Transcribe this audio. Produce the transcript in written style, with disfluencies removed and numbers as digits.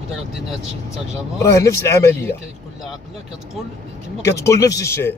ردينا الترجمة. راه نفس العملية. كيقول عقله كتقول كما كتقول نفس الشيء.